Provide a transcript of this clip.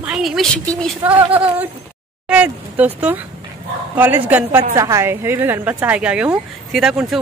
My name is Kshiti Mishra. दोस्तों college Ganpat सहाय, अभी मैं गणपत सहाय के आगे हूँ। सीताकुंड से।